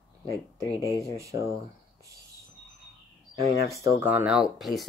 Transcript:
Like 3 days or so. I mean, I've still gone out places.